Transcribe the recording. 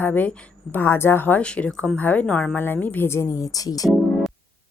ভাজা হয় সেরকমভাবে নর্মাল আমি ভেজে নিয়েছি।